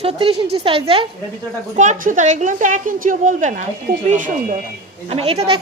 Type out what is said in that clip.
36 ইঞ্চি সাইজের কট সুতার, এগুলো তো 1 ইঞ্চিও বলবে না, খুবই সুন্দর। আমি এটা।